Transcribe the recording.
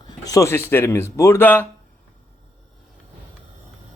Sosislerimiz burada.